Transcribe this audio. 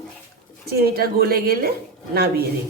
চিনিটা গলে গেলে নামিয়ে রেখে।